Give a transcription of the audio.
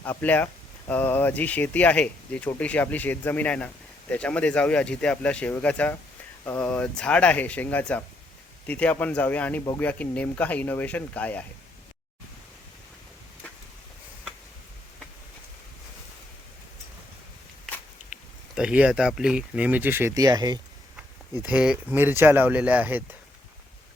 आपल्या जी शेती आहे, जी छोटीशी आपली शेतजमीन आहे ना, त्याच्यामध्ये जाऊया, जिथे आपल्या शेवगाचा झाड आहे शेंगाचा, तिथे आपण जाऊया आणि बघूया की नेमका हा इनोव्हेशन काय आहे. तर ही आता आपली नेहमीची शेती आहे. इथे मिरच्या लावलेल्या आहेत.